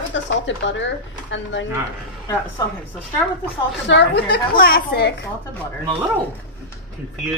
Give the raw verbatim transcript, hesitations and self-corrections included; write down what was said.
With the salted butter and then All right. Yeah, so, okay, so start with the salted butter. Here, Start with the have a couple of classic. Salted butter. I'm a little confused.